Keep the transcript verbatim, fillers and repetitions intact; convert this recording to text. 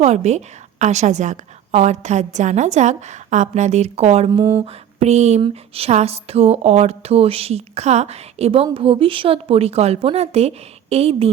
পর্বে আসা যাক, অর্থাৎ জানা যাক আপনাদের কর্ম, প্রেম, স্বাস্থ্য, অর্থ, শিক্ষা এবং ভবিষ্যৎ পরিকল্পনাতে এই দিন।